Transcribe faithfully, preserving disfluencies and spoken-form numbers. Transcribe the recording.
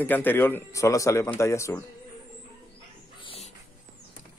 Que anterior solo salió pantalla azul.